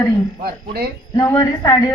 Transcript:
बर, पुढे. नऊवारी साडी.